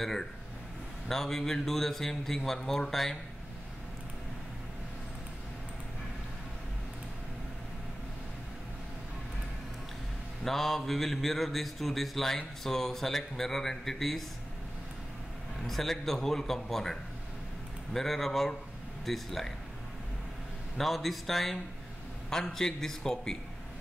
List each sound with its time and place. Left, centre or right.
0.0 s a man's voice: centre
10.4 s speech: centre
15.6 s speech: centre
20.7 s a man's voice: centre